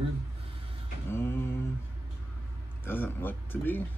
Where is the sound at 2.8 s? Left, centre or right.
Centre.